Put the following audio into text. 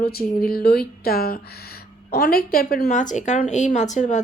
চিংড়ির লইট্টা, অনেক টাইপের মাছ। এ কারণ এই মাছের বাজার।